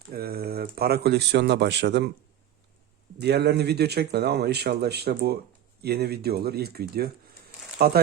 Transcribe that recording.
Para koleksiyonuna başladım. Diğerlerini video çekmedim ama inşallah işte bu yeni video olur. İlk video. Hatay.